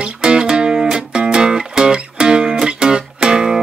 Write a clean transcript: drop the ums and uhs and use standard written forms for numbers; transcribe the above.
(no speech)